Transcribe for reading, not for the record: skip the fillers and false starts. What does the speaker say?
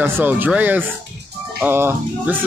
So Drai's, this